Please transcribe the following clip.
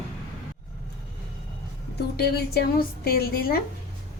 2 table চামচ তেল দিলাম।